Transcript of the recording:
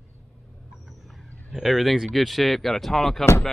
Everything's in good shape. Got a tonneau cover back.